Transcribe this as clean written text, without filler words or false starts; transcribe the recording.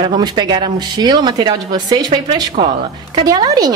Agora vamos pegar a mochila, o material de vocês para ir para a escola. Cadê a Laurinha?